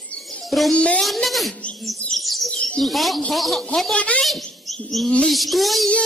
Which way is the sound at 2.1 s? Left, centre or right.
Centre.